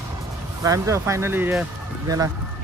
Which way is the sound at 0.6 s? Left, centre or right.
Centre.